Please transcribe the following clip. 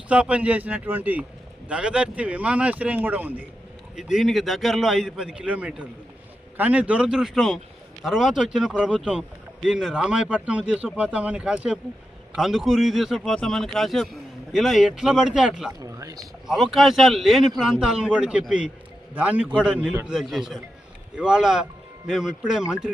స్థాపన చేసినటువంటి దగదర్తి విమానాశ్రయం కూడా ఉంది దీనికి దగ్గరలో 5-10 కిలోమీటర్లు. కానీ దురదృష్టం తర్వాత వచ్చిన ప్రభుత్వం దీన్ని రామాయపట్నం తీసుకుపోతామని కాసేపు, కందుకూరు తీసుకుపోతామని కాసేపు, ఇలా ఎట్లా పడితే అట్లా అవకాశాలు లేని ప్రాంతాలను కూడా చెప్పి దాన్ని కూడా నిలుపుదల చేశారు. ఇవాళ మేము ఇప్పుడే మంత్రి